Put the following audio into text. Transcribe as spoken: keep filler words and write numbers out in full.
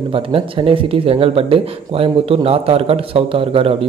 பார்த்தீங்கன்னா Chennai city, Chengalpattu, Coimbatore, north Arcot, south Arcot அப்படின்னு.